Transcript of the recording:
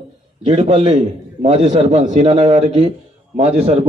జీడిపల్లి మాజీ సర్పంచ్ సీనన్న గారికి, మాజీ సర్పంచ్.